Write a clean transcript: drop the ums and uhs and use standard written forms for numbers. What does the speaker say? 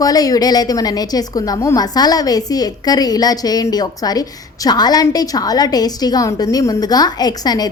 ఈ వీడియోలో అయితే మనం నేర్చేసుకుందాము. మసాలా వేసి ఎగ్ కర్రీ ఇలా చేయండి ఒకసారి, చాలా అంటే చాలా టేస్టీగా ఉంటుంది. ముందుగా ఎగ్స్ అనేది